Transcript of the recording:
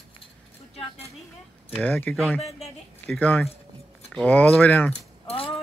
Good job, Daddy. Yeah, keep going. Daddy. Keep going. Go all the way down. Oh.